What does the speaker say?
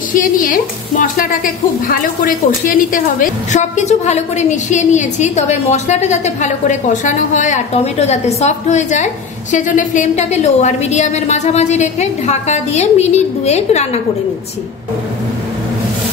মিশিয়ে নিয়ে মশলাটাকে খুব ভালো করে কষিয়ে নিতে হবে। সব কিছু ভালো করে মিশিয়ে নিয়েছি, তবে মশলাটা যাতে ভালো করে কষানো হয় আর টমেটো যাতে সফট হয়ে যায় সেজন্য ফ্লেমটাকে লো আর মিডিয়ামের মাঝামাঝি রেখে ঢাকা দিয়ে মিনিট দুয়েক রান্না করে নিচ্ছি।